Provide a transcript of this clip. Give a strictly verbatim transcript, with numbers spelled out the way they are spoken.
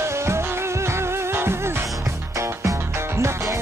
Nothing.